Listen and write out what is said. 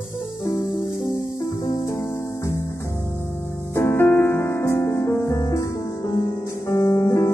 (no speech)